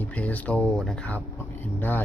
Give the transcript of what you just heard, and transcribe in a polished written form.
Play Store นะครับล็อกอินได้